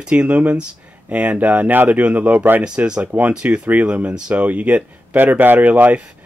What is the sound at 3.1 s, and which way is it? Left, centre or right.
Speech, right.